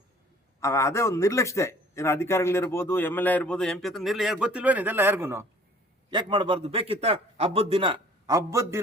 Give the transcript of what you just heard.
ಅದೇ ಒಂದು ನಿರ್ಲಕ್ಷ್ಯತೆ. ಏನು ಅಧಿಕಾರಿಗಳಿರ್ಬೋದು, MLA ಇರ್ಬೋದು, MP ಹತ್ರ ಯಾರು ಗೊತ್ತಿಲ್ವೇನು ಇದೆಲ್ಲ ಯಾರಿಗೂ? ಯಾಕೆ ಮಾಡಬಾರ್ದು? ಬೇಕಿತ್ತ ಹಬ್ಬದ ದಿನ? ಹಬ್ಬದ ದಿನ.